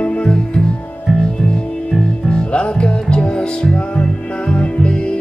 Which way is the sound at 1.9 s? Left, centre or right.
Centre.